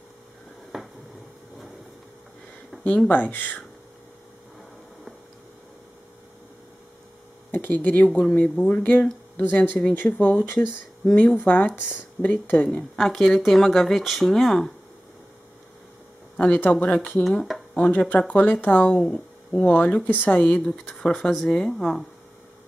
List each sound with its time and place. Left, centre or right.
0.7 s a sound: centre
2.8 s speech: centre
7.5 s speech: left
8.5 s speech: centre
8.8 s speech: left
12.9 s speech: centre
16.3 s speech: centre
17.2 s speech: centre
17.7 s speech: centre
18.9 s speech: centre
19.6 s speech: centre